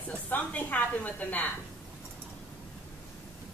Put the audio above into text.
So something happened with the map.